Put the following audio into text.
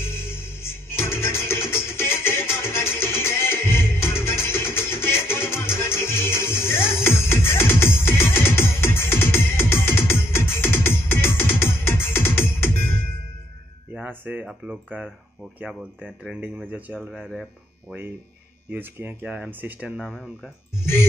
यहाँ से आप लोग का वो क्या बोलते हैं, ट्रेंडिंग में जो चल रहा है रैप, वही यूज किए हैं। क्या MC Stan नाम है उनका।